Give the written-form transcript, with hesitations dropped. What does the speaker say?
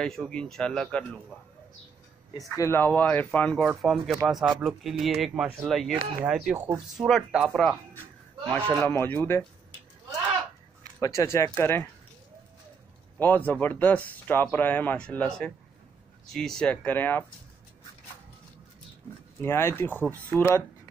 होगी इंशाल्लाह कर लूँगा। इसके अलावा इरफान गॉड फार्म के पास आप लोग के लिए एक माशाल्लाह ये निहायत ही खूबसूरत टापरा माशाल्लाह मौजूद है। बच्चा चेक करें, बहुत ज़बरदस्त टापरा है माशाल्लाह से। चीज़ चेक करें आप, निहायत ही खूबसूरत।